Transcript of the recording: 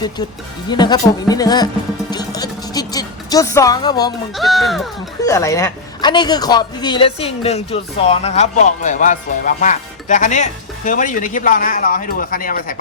จุดจุดอีกนิดนึงครับผมอีกนิดนึงฮะ จุดจุดจุดจุดสองครับผมมึงจะเล่นมุกทำเพื่ออะไรนะฮะอันนี้คือขอบ TT Racing 1.2 นะครับ บอกเลยว่าสวยมากๆแต่คันนี้คือไม่ได้อยู่ในคลิปเรานะ เราเอาให้ดูคันนี้เอาไปใส่